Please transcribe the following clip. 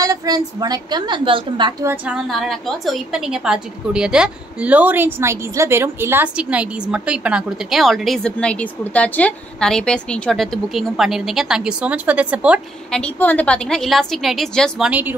Hello friends, வணக்கம் and welcome back to our channel Narayana cloth. So இப்போ நீங்கள் பார்த்துக்கக்கூடியது low range நைட்டிஸில் வெறும் elastic nighties மட்டும் இப்போ நான் கொடுத்துருக்கேன். Already zip nighties கொடுத்தாச்சு. நிறைய பேர் ஸ்க்ரீன்ஷாட் எடுத்து புக்கிங்கும் பண்ணியிருந்தீங்க. Thank you so much for the support. And இப்போ வந்து பார்த்தீங்கன்னா elastic nighties just 180.